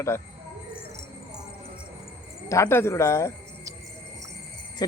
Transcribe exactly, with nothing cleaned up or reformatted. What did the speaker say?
Tata சொல்லுடா. சரி.